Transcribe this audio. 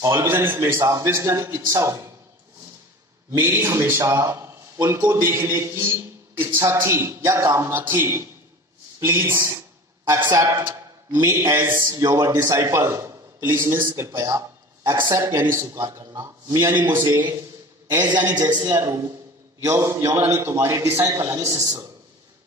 Always यानी हमेशा, wish यानी इच्छा हुई, मेरी हमेशा उनको देखने की इच्छा थी या कामना थी। Please accept me as your disciple. Please means कृपया, एक्सेप्ट यानी स्वीकार करना, मी यानी मुझे, एज यानी जैसे या रूप, योर यानी तुम्हारे, डिसाइपल यानी शिष्य।